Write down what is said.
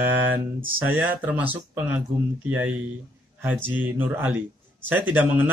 Dan saya termasuk pengagum Kiai Haji Nur Ali. Saya tidak mengenal.